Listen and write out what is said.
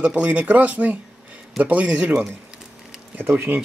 До половины красный, до половины зеленый. Это очень